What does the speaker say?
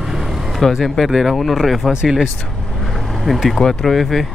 Lo hacen perder a uno re fácil esto. 24F.